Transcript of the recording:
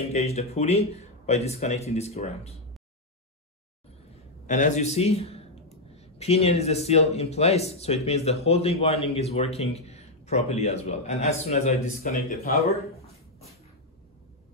Engage the pulley by disconnecting this ground. And as you see, pinion is still in place, so it means the holding winding is working properly as well. And as soon as I disconnect the power,